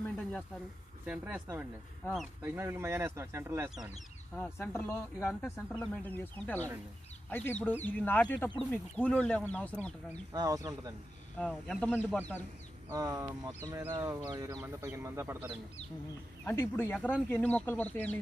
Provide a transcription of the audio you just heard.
Maintain చేస్తారు? Centre వేస్తామండి. 15 అడుగులు మయాన వేస్తామండి, సెంటర్లో వేస్తామండి. సెంటర్లో ఇక అంటే సెంటర్లో మెయింటైన్ చేసుకుంటే వెళ్ళాలి. అయితే ఇప్పుడు ఇది నాటేటప్పుడు మీకు కూలోళ్ళు ఏమన్నా అవసరం ఉంటుందండి? అవసరం ఉంటుందండి. ఎంతమంది పడతారు? మొత్తం మీద 20 మంది 15 మంది పడతారండి. అంటే ఇప్పుడు ఎకరానికి ఎన్ని మొక్కలు పడతాయండి?